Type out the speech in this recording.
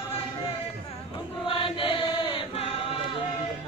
Mungu wa neema.